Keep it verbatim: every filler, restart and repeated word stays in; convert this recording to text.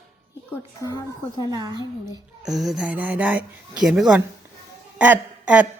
พี่กดข้ามโฆษณาให้หนูเลย เออ ได้ได้ได้ เขียนไว้ก่อน at at.